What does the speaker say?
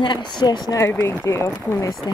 That's just no big deal. We missed.